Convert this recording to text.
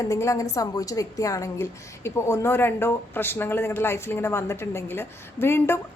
എന്തെങ്കിലും അങ്ങനെ സംഭവിച്ച വ്യക്തിയാണെങ്കിൽ, ഇപ്പോൾ ഒന്നോ രണ്ടോ പ്രശ്നങ്ങൾ നിങ്ങളുടെ ലൈഫിൽ ഇങ്ങനെ വന്നിട്ടുണ്ടെങ്കിൽ വീണ്ടും